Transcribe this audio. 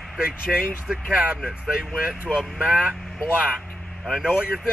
They changed the cabinets. They went to a matte black. And I know what you're thinking.